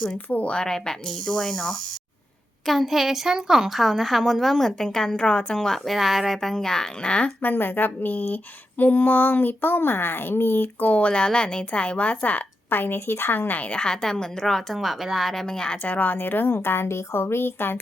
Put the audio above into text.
ฟื้นฟูอะไรแบบนี้ด้วยเนาะ การ take action ของเขานะคะมนว่าเหมือนเป็นการรอจังหวะเวลาอะไรบางอย่างนะ มันเหมือนกับมีมุมมอง มีเป้าหมาย มี goal แล้วแหละในใจว่าจะไปในทิศทางไหนนะคะ แต่เหมือนรอจังหวะเวลาอะไรบางอย่างอาจจะรอในเรื่องของการ recovery การ